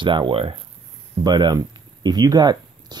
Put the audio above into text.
That way. But if you got